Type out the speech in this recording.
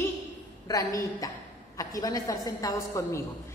Ranita. Aquí van a estar sentados conmigo.